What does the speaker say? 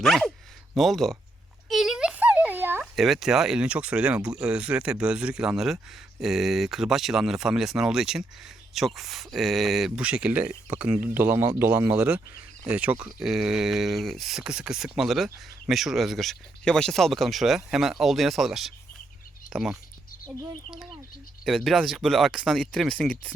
Değil mi? Ne oldu? Elimi sarıyor ya. Evet ya, elini çok soruyor değil mi? Bu Özgür Efe bözdürük yılanları kırbaç yılanları familyasından olduğu için çok bu şekilde bakın dolanmaları çok sıkı sıkı sıkmaları meşhur Özgür. Yavaşça sal bakalım şuraya. Hemen olduğun yere sal ver. Tamam. Böyle sana verdim. Evet, birazcık böyle arkasından ittirir misin gitsin.